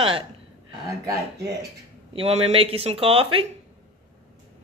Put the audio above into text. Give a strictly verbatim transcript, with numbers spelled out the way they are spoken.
I got this. You want me to make you some coffee?